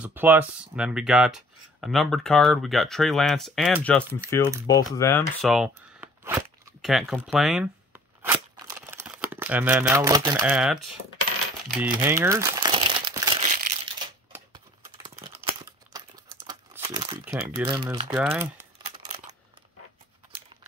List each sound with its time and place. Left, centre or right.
0.0 s speech: centre
5.4 s a sound: centre
11.8 s crumpling: centre
15.1 s crumpling: centre
17.2 s speech: centre